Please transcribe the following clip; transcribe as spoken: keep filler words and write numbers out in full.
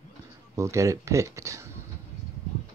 We'll get it picked.